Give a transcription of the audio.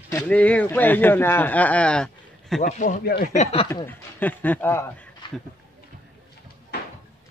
Bơni quay yơh nè. Wă ƀuh biă.